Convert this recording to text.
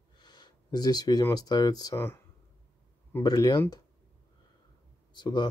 Здесь, видимо, ставится бриллиант. Сюда.